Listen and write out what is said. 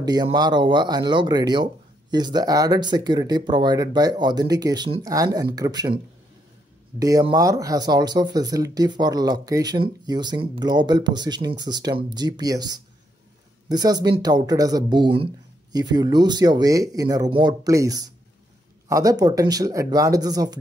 DMR over analog radio is the added security provided by authentication and encryption. DMR has also facility for location using Global Positioning System (GPS). This has been touted as a boon if you lose your way in a remote place. Other potential advantages of